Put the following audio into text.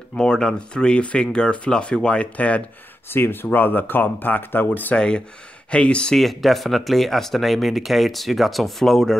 More than three finger fluffy white head. Seems rather compact, I would say. Hazy, definitely, as the name indicates. You got some floaters.